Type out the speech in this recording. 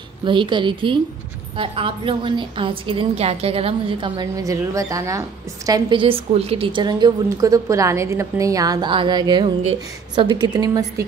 वही करी थी। और आप लोगों ने आज के दिन क्या क्या करा मुझे कमेंट में ज़रूर बताना। इस टाइम पे जो स्कूल के टीचर होंगे उनको तो पुराने दिन अपने याद आ गए होंगे, सभी कितनी मस्ती।